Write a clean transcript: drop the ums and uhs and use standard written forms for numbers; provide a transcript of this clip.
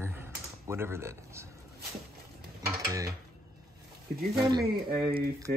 Whatever that is. Okay. Could you hand me a